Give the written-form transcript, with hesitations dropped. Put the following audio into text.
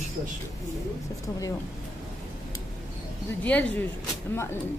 صيفطهم ليهم. ديال جوج.